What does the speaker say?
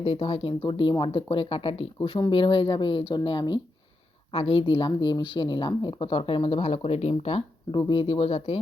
দিতে হয় কিন্তু ডিম অর্ধেক করে কাটা কুসুম বের হয়ে যাবে, এই জন্যে আমি আগেই দিলাম, দিয়ে মিশিয়ে নিলাম। এরপর তরকারির মধ্যে ভালো করে ডিমটা ডুবিয়ে দিব যাতে।